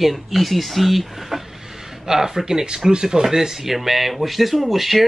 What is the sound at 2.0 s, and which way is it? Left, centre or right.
Speech, centre.